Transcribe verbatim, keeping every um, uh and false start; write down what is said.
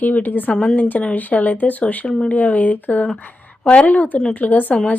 వీటికి సంబంధించిన విషయాలైతే social media వేదికగా వైరల్ అవుతున్నట్లుగా సమాచారం.